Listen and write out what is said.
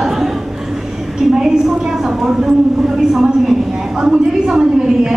कि मैं इसको क्या सपोर्ट दूँ, उनको कभी समझ में नहीं आया और मुझे भी समझ में नहीं आया।